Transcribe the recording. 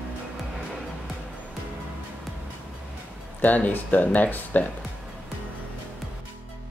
Then is the next step.